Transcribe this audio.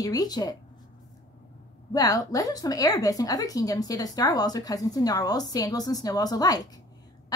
To reach it? Well, legends from Erebus and other kingdoms say that starwhals are cousins to narwhals, sandwhals, and snowwhals alike.